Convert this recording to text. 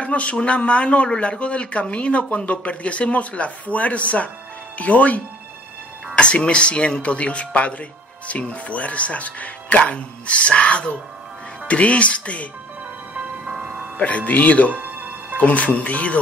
Darnos una mano a lo largo del camino cuando perdiésemos la fuerza. Y hoy, así me siento, Dios Padre, sin fuerzas, cansado, triste, perdido, confundido.